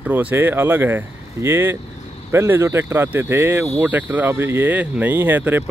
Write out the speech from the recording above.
से अलग है। ये पहले जो ट्रैक्टर आते थे वो ट्रैक्टर अब ये नहीं है। 53।